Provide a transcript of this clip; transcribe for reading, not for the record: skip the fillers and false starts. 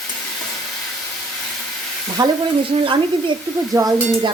ভালো করে মিশিয়ে নিলাম। আমি কিন্তু একটুকু জল দিইনি।